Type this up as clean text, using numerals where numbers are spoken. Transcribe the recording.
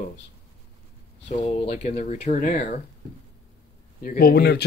So, like in the return air, you're going to